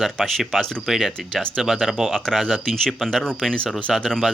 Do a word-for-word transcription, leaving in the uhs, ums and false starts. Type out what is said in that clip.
हजार पाचशे पाच रुपये, जास्तीत जास्त बाजारभाव अकरा हजार तीनशे पंधरा रुपयांनी सर्वसाधारण बाजार.